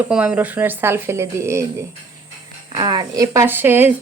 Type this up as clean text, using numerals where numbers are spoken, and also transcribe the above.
এরকম আমি রসুনের ছাল ফেলে দিই, এই যে। আর এ পাশে।